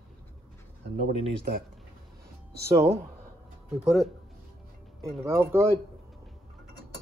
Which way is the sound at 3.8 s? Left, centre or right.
Centre.